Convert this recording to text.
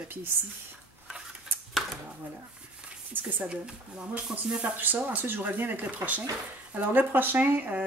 Papier ici. Alors voilà. C'est ce que ça donne. Alors moi, je continue à faire tout ça. Ensuite, je vous reviens avec le prochain. Alors le prochain,